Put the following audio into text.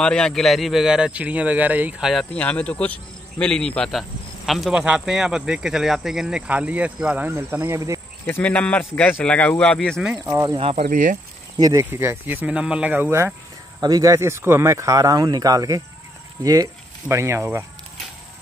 हमारे यहाँ गिलहरी वगैरह चिड़िया वगैरह यही खा जाती हैं, हमें तो कुछ मिल ही नहीं पाता। हम तो बस आते हैं, बस देख के चले जाते हैं कि इनने खा लिया, इसके बाद हमें मिलता नहीं है। अभी देख इसमें नंबर गैस लगा हुआ अभी इसमें, और यहाँ पर भी है, ये देखिए गैस इसमें नंबर लगा हुआ है। अभी गैस इसको मैं खा रहा हूँ निकाल के, ये बढ़िया होगा।